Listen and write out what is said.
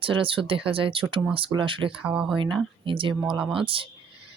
সচরাচর দেখা যায় ছোটো মাছগুলো আসলে খাওয়া হয় না। এই যে মলা মাছ।